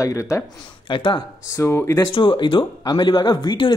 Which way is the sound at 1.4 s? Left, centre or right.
Left.